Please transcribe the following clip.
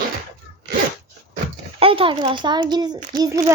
Evet arkadaşlar, gizli.